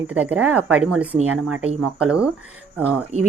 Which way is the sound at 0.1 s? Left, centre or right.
Centre.